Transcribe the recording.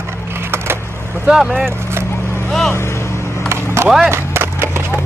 What's up, man? What?